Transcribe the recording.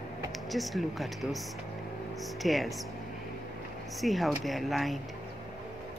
Just look at those stairs. See how they are lined.